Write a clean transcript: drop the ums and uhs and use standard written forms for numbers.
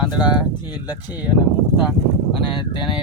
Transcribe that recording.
પાંદડાથી લખી અને મૂકતા અને તેને.